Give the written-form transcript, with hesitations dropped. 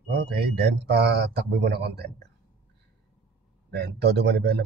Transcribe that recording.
Okay, then patakbo mo na konti. Then, todo manibela.